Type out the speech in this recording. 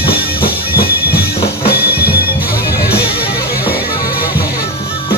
(no speech)